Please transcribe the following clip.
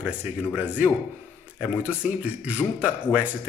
Democracia aqui no Brasil, é muito simples. Junta o STF.